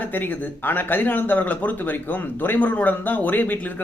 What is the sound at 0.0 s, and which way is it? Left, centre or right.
Speech, left.